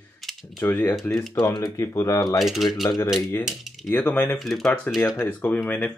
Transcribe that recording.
Choji Akhilesh तो हम लोग की पूरा लाइट वेट लग रही है। ये तो मैंने फ्लिपकार्ट से लिया था, इसको भी मैंने।